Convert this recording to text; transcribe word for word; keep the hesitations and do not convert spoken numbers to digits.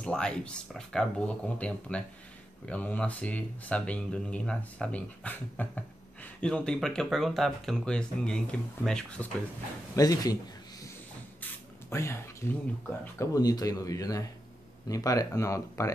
Lives, pra ficar boa com o tempo, né? Eu não nasci sabendo, ninguém nasce sabendo. E não tem pra que eu perguntar, porque eu não conheço ninguém que mexe com essas coisas. Mas enfim. Olha, que lindo, cara. Fica bonito aí no vídeo, né? Nem parece. Não, parece.